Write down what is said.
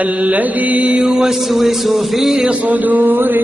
الذي يوسوس في صدور.